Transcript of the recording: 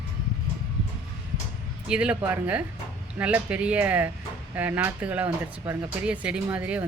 இதில் பாருங்கள், நல்ல பெரிய நாற்றுகளாக வந்துருச்சு பாருங்கள். பெரிய செடி மாதிரியே.